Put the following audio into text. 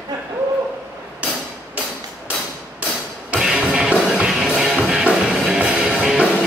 (no speech)